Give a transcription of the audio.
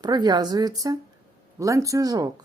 Пров'язується в ланцюжок.